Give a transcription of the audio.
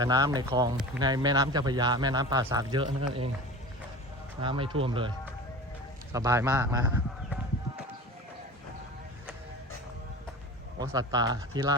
น้ำในคลองในแม่น้ำเจ้าพระยาแม่น้ำป่าสักเยอะนั่นเอง น้ำไม่ท่วมเลย สบายมากนะฮะ วัดสัตตาธิราช